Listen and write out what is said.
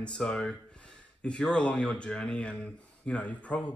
And so if you're along your journey and, you know, you've probably